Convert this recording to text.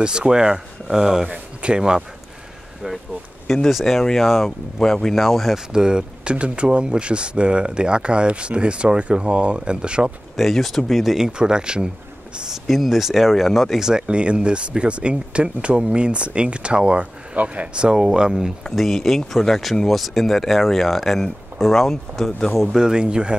The square came up. Very cool. In this area where we now have the Tintenturm, which is the archives, the historical hall and the shop, there used to be the ink production in this area, not exactly in this, because Tintenturm means ink tower. Okay. So the ink production was in that area, and around the whole building you